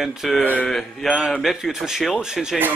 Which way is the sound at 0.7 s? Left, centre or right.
Centre.